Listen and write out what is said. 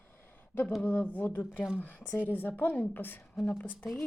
Добавила в воду прям цей різапон, вона постоїть.